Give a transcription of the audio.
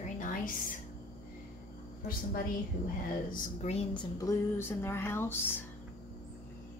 Very nice for somebody who has greens and blues in their house.